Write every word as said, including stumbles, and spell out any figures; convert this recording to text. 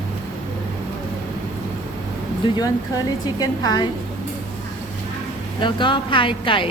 Do you want curry chicken pie? แล้วก็พายไก่